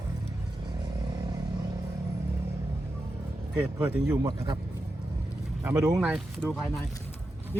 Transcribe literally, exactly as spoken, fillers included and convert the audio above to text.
เพจเพิดยังอยู่หมดนะครับ เอามาดูข้างในมาดูภายใน